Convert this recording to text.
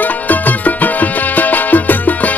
(no speech)